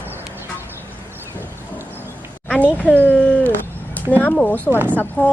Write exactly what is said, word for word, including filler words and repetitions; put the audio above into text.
อันนี้คือเนื้อหมูส่วนสะโพ